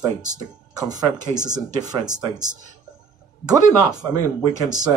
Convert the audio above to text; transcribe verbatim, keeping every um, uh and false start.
States, the confirmed cases in different states. Good enough. I mean, we can say.